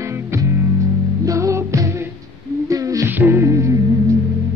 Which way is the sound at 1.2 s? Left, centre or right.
Right.